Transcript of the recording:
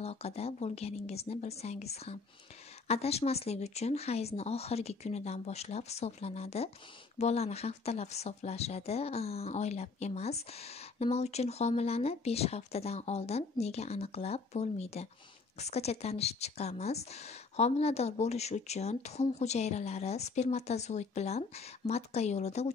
Aloqada bo'lganingizni bilsangiz ham. Adashmaslik uchun hayzni oxirgi kunidan boshlab hisoblanadi. Bolani haftalab hisoblashadi, oylab emas. Nima uchun homilani 5 haftadan oldin nega aniqlab bo'lmaydi? Qisqacha tanishib chiqamiz. Homilador bo'lish uchun tuxum hujayralari spermatozoid bilan matka yo'lida.